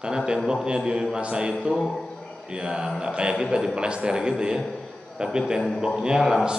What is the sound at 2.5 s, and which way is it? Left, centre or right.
A man's voice, centre.